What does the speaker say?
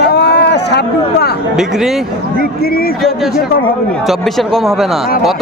26 বা। বিক্রি? বিক্রি 24-এর কম হবে না। 24-এর কম হবে না। কত?